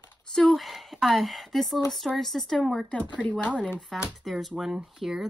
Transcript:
So this little storage system worked out pretty well. And in fact, there's one here.